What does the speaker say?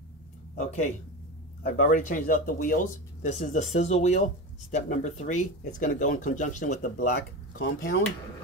Okay, I've already changed out the wheels. This is the Sizzle wheel. Step number 3, it's going to go in conjunction with the black compound.